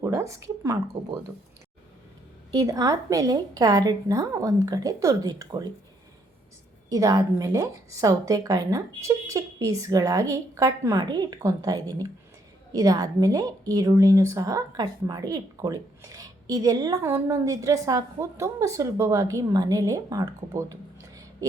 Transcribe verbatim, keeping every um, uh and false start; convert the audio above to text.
ಕೂಡ ಸ್ಕಿಪ್ ಮಾಡ್ಕೋಬೋದು. ಇದಾದಮೇಲೆ ಕ್ಯಾರೆಟ್ನ ಒಂದು ಕಡೆ ತುರಿದಿಟ್ಕೊಳ್ಳಿ. ಇದಾದಮೇಲೆ ಸೌತೆಕಾಯಿನ ಚಿಕ್ಕ ಚಿಕ್ಕ ಪೀಸ್ಗಳಾಗಿ ಕಟ್ ಮಾಡಿ ಇಟ್ಕೊತಾ ಇದ್ದೀನಿ. ಇದಾದಮೇಲೆ ಈರುಳ್ಳಿನೂ ಸಹ ಕಟ್ ಮಾಡಿ ಇಟ್ಕೊಳ್ಳಿ. ಇದೆಲ್ಲ ಒಂದೊಂದಿದ್ರೆ ಸಾಕು, ತುಂಬ ಸುಲಭವಾಗಿ ಮನೇಲೇ ಮಾಡ್ಕೋಬೋದು.